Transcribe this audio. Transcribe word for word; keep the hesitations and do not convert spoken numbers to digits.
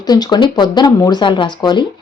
గుర్తుంచుకోండి, పొద్దున మూడు సార్లు రాసుకోవాలి.